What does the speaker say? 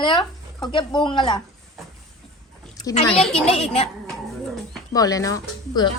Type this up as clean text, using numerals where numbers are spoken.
แล้วเขาเก็บบงกันเหรอ กินใหม่ อันนี้ยังกินได้อีกเนี่ย บอกเลยเนาะเปลือก